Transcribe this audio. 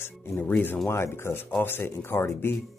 And the reason why, because Offset and Cardi B